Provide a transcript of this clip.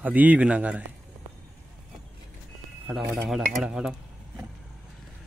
हबीब नगर है। हटा हटा हटा हटा हटा।